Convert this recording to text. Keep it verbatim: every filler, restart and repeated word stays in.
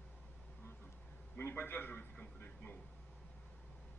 Мгм. Вы не поддерживаете конфликт, ну.